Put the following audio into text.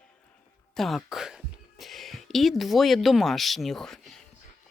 Так, і двоє домашніх.